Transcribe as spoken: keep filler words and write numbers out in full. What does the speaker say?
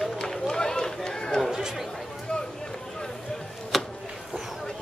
One.